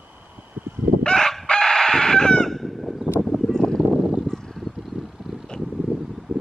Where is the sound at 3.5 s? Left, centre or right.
Centre.